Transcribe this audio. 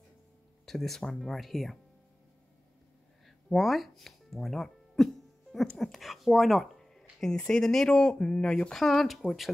to this one right here. Why? Why not? Why not? Can you see the needle? No, you can't, which